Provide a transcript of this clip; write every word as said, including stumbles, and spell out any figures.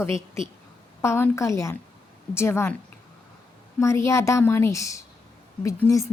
వ్యక్తి పవన్ కళ్యాణ్ జవాన్, మర్యాద మనీష్ బిజినెస్.